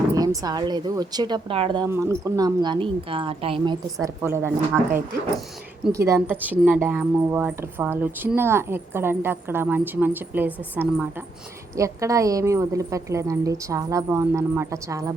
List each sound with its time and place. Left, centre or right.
0.1 s a woman's voice: centre
4.0 s a woman's voice: centre
5.9 s a woman's voice: centre